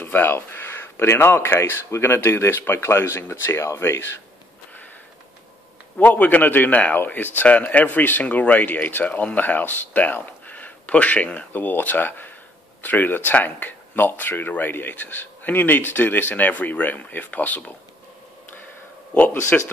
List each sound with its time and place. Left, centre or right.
0.0 s speech: left
5.9 s speech: left
19.1 s speech: centre